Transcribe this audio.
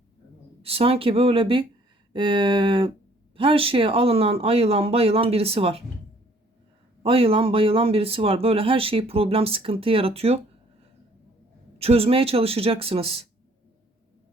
Sanki böyle bir her şeye alınan, ayılan, bayılan birisi var. Ayılan, bayılan birisi var. Böyle her şeyi problem, sıkıntı yaratıyor. Çözmeye çalışacaksınız.